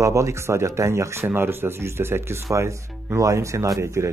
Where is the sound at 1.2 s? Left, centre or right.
Right.